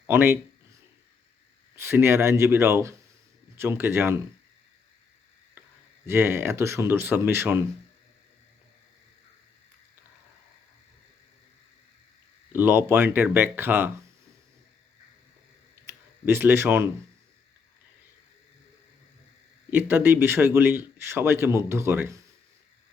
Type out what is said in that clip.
অনেক সিনিয়র আইনজীবীরাও চমকে যান যে এত সুন্দর সাবমিশন, ল পয়েন্টের ব্যাখ্যা, বিশ্লেষণ ইত্যাদি বিষয়গুলি সবাইকে মুগ্ধ করে।